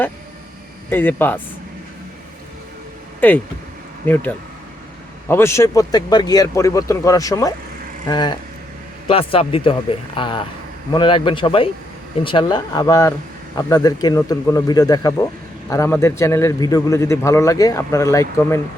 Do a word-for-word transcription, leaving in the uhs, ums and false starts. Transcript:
এই যে পাঁচ, এই নিউট্রাল। অবশ্যই প্রত্যেকবার গিয়ার পরিবর্তন করার সময় ক্লাচ চাপ দিতে হবে, মনে রাখবেন সবাই। ইনশাল্লাহ আবার আপনাদেরকে নতুন কোনো ভিডিও দেখাবো। আর আমাদের চ্যানেলের ভিডিওগুলো যদি ভালো লাগে আপনারা লাইক কমেন্ট।